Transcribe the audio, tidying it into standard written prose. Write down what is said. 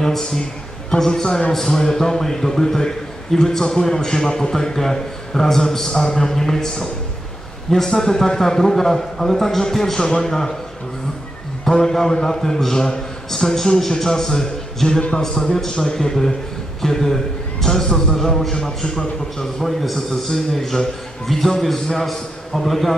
Porzucają swoje domy i dobytek i wycofują się na potęgę razem z armią niemiecką. Niestety tak ta druga, ale także pierwsza wojna polegały na tym, że skończyły się czasy XIX-wieczne, kiedy często zdarzało się na przykład podczas wojny secesyjnej, że widzowie z miast oblegali.